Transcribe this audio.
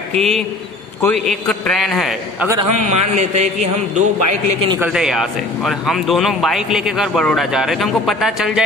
कि कोई एक ट्रेन है, अगर हम मान लेते हैं कि हम दो बाइक लेके निकलते हैं यहाँ से और हम दोनों बाइक लेके अगर बड़ौदा जा रहे हैं तो हमको पता चल जाए।